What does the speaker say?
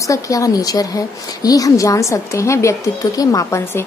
उसका क्या नेचर है, ये हम जान सकते हैं व्यक्तित्व के मापन से।